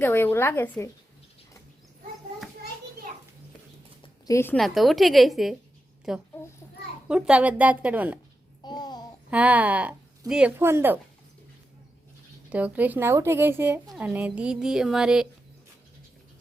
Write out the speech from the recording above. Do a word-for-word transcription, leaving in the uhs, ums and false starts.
એવું લાગે છે. કૃષ્ણા તો ઉઠી ગઈ છે. જો, ઉઠતા હવે દાંત કાઢવાના. હા, દીએ ફોન દઉં. તો કૃષ્ણા ઉઠી ગઈ છે અને દીદી અમારે.